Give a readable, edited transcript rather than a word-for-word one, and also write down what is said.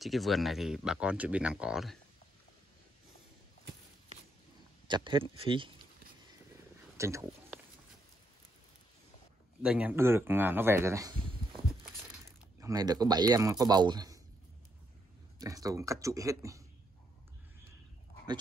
Chứ cái vườn này thì bà con chuẩn bị làm cỏ rồi. Chặt hết phí. Tranh thủ. Đây anh em đưa được nó về rồi đây. Hôm nay được có 7 em có bầu thôi. Đây, tôi cũng cắt trụi hết đi. Nói